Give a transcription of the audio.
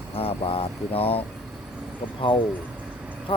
5 บาทพี่น้อง กะเพรา